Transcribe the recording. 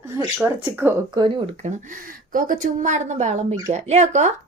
കുറച്ച് കോക്കോന് കൊടുക്കണം. കോക്കോ ചുമ്മാ ഇരുന്ന് ബഹളം വയ്ക്കുക അല്ലേ കോക്കോ?